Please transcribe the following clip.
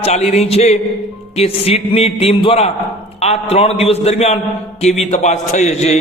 ચાલી રહી છે કે સીટની ટીમ દ્વારા આ 3 દિવસ દરમિયાન કેવી તપાસ થઈ હશે.